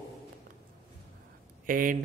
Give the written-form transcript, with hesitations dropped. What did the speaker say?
And.